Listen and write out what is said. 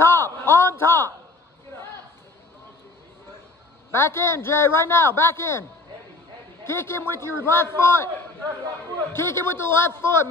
Top, on top. Back in, Jay, right now, back in. Kick him with your left foot. Kick him with the left foot.